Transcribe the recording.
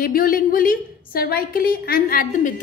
Labiolingually, cervically and at the mid.